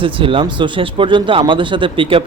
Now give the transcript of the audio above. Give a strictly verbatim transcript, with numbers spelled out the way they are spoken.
ছিলাম। সো শেষ পর্যন্ত আমাদের সাথে পিক আপ।